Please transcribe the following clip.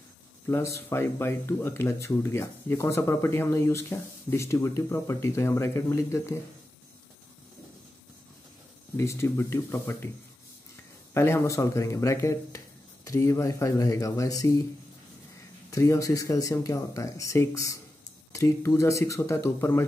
Plus 5/2 अकेला छूट गया। ये कौन सा प्रॉपर्टी हमने यूज किया, डिस्ट्रीब्यूटिव प्रॉपर्टी, तो यहाँ ब्रैकेट में लिख देते हैं डिस्ट्रीब्यूटिव प्रॉपर्टी। पहले हम लोग सॉल्व करेंगे, ब्रैकेट 3/5 रहेगा वैसी, 3 और 6 का एलसीएम क्या होता है 6, 3 2 जा 6 होता है तो ऊपर।